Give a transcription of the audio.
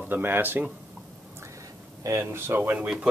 The massing. And so when we put